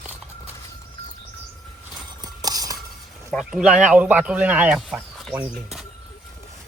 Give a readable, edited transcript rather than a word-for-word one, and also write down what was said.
બાટલું લાયા, આવડું બાટલું લઈને આયા, પાણી લઈને.